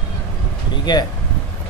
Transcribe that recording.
ठीक है।